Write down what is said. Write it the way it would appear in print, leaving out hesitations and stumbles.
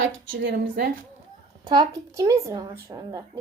Takipçilerimize. Takipçimiz mi var şu anda?